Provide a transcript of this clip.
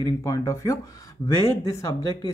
Point of view, where this subject is.